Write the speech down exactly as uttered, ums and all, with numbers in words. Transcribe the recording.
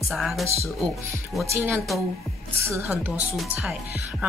炸的食物，我尽量都吃很多蔬菜。然